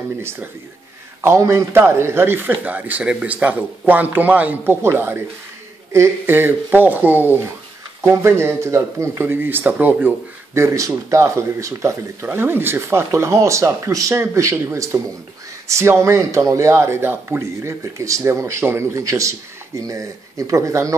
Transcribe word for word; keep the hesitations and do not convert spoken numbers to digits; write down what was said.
Amministrative. Aumentare le tariffe Tari sarebbe stato quanto mai impopolare e eh, poco conveniente dal punto di vista proprio del risultato, del risultato elettorale. Quindi si è fatto la cosa più semplice di questo mondo. Si aumentano le aree da pulire, perché si devono, sono venute in, in, in proprietà.